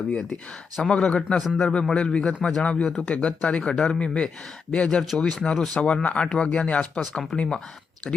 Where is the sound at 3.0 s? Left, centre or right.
Left.